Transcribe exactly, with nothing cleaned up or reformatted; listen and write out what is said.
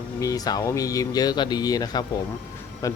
มีเสา มียิมเยอะก็ดีนะครับผมมัน